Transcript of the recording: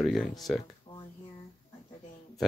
Getting sick. Here, like they're getting.